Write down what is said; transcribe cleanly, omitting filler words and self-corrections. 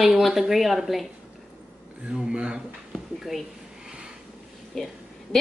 You want the gray or the black? It don't matter. Gray. Yeah.